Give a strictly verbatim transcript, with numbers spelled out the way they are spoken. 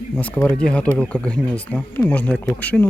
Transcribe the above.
На сковороді готовил как гнезда. Ну, можна як локшину.